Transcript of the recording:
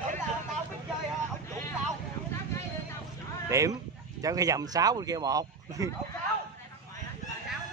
Điểm cho cái dầm 6 bên kia 1.